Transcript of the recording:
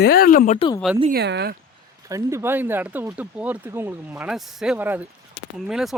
நேரில் மட்டும் வந்தீங்க, கண்டிப்பாக இந்த இடத்த விட்டு போகிறதுக்கு உங்களுக்கு மனசே வராது. உண்மையிலே.